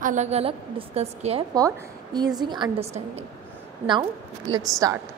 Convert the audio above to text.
अलग अलग डिस्कस किया है for easy understanding. Now let's start.